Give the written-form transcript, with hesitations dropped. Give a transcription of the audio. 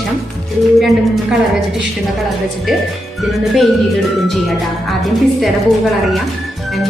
ഒരു 2-3 കളർ വെച്ചിട്ട് ഇഷ്ടമുള്ള കളർ വെച്ചിട്ട് ഇതിനൊന്ന് പെയിൻറ്റ് ചെയ്തെടുക്കുകയും ചെയ്യാം കേട്ടോ. ആദ്യം പിസ്തയുടെ പൂ കളർ ചെയ്യാം. അതിന്.